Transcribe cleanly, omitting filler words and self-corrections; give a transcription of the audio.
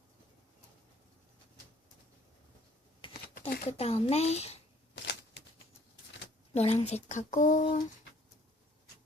그 다음에 노란색하고.